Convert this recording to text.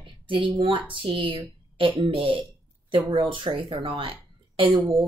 Did he want to admit the real truth or not? And the wolf